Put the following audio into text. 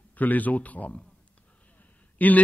Que les autres hommes. Il n'est